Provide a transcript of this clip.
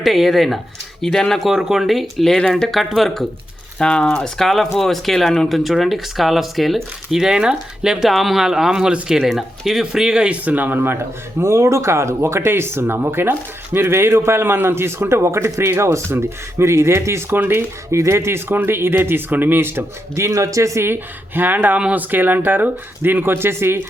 అంటే ఏదైనా ఇదన్నా కోరుకోండి, లేదంటే cut work scale of scale అని ఉంటుంది చూడండి, scale of scale ఇదైనా లేకపోతే arm whole scale అయినా ఇవి ఫ్రీగా ఇస్తున్నాం అనమాట. మూడు కాదు, ఒకటే ఇస్తున్నాం, ఓకేనా? మీరు 1000 రూపాయల మందం తీసుకుంటే ఒకటి ఫ్రీగా వస్తుంది. మీరు ఇదే తీసుకోండి, ఇదే తీసుకోండి, ఇదే తీసుకోండి, మీ ఇష్టం. దీన్ని వచ్చేసి hand arm hole scale అంటారు. దీనికి వచ్చేసి.